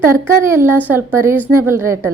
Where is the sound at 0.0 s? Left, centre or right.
Centre.